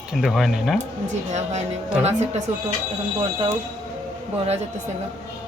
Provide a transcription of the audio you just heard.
কিন্তু হয় নাই না? জি ভাইয়া, হয়নি। বোন আছে একটা ছোট, এখন বোনটাও বড় যেতেছে গা।